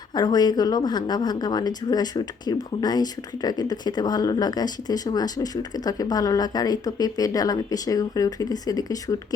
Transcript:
আর হয়ে গেলো ভাঙ্গা ভাঙ্গা মানে ঝুরা শুটকির ভুনা। এই শুটকিটা কিন্তু খেতে ভালো লাগে, আর শীতের সময় আসলে শুটকি তরকারি ভালো লাগে। আর এই তো পেঁপের ডাল আমি প্রেশার কুকারে উঠিয়ে দিচ্ছি, এদিকে শুটকি।